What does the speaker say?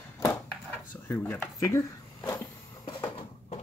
So here we got the figure.